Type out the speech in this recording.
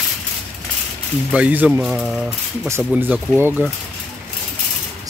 Buy hizo masabuni za kuoga.